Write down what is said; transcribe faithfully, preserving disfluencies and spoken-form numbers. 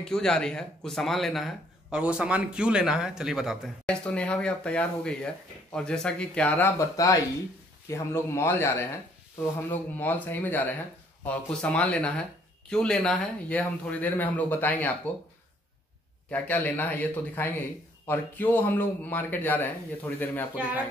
क्यों जा रही है, कुछ सामान लेना है और वो सामान क्यों लेना है चलिए बताते हैं। तो नेहा भी अब तैयार हो गई है और जैसा कि क्यारा बताई कि हम लोग मॉल जा रहे हैं, तो हम लोग मॉल सही में जा रहे हैं और कुछ सामान लेना है। क्यों लेना है ये हम थोड़ी देर में हम लोग बताएंगे आपको, क्या क्या लेना है ये तो दिखाएंगे ही, और क्यों हम लोग मार्केट जा रहे हैं ये थोड़ी देर में आपको दिखाएंगे।